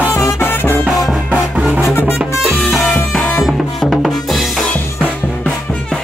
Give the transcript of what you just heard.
(no speech)